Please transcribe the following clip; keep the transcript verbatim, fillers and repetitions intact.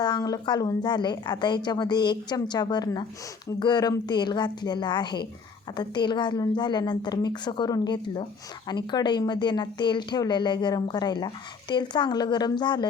चांगलं कालवून झालं आहे. आता याच्यामध्ये एक चमचाभर ना गरम तेल घातलेलं आहे. आता तेल घालून झाल्यानंतर मिक्स करून घेतलं आणि कढईमध्ये ना तेल ठेवलेलं आहे गरम करायला. तेल चांगलं गरम झालं.